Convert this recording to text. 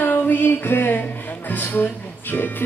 Regret, 'cause we're tripping.